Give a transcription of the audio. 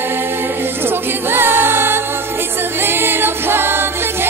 Don't give up, it's a little complicated.